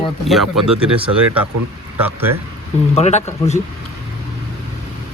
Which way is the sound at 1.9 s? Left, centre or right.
Centre.